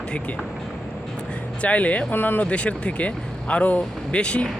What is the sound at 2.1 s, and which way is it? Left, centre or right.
Speech, left.